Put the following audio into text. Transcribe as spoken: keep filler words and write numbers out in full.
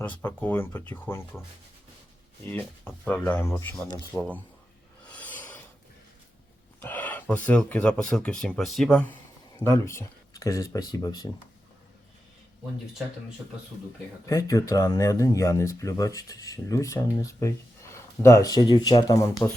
Розпаковуємо потихоньку і відправляємо, в общем, одним словом. Посилки, за посилки всім спасибо. Да, Люся? Скажи спасибо всім. Вон дівчатам ще посуду приготовил. п'ять утра, не один я не сплю, бачите, ще Люся не спить. Да, ще дівчатам он.